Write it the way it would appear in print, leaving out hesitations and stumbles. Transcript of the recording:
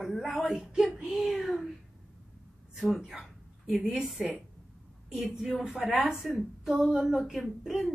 Al lado izquierdo. Se hundió. Y dice, y triunfarás en todo lo que emprendas.